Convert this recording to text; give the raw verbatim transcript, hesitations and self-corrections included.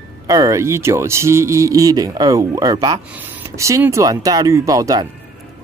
二一九七一一零二五二八，新转大绿爆弹。